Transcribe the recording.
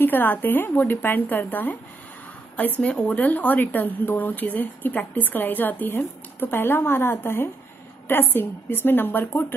कराते हैं वो डिपेंड करता है। इसमें ओरल और रिटन दोनों चीज़ें की प्रैक्टिस कराई जाती है। तो पहला हमारा आता है ट्रेसिंग, जिसमें नंबर को।